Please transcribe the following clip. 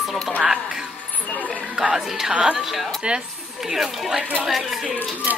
Little black gauzy top. This beautiful, I feel like.